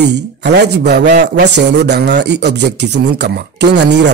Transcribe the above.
Alhaji Baba wa seno danŋa i objectif nun kama. Ke ŋa ni ra.